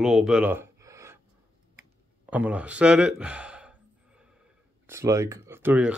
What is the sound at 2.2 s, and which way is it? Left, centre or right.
Speech, centre.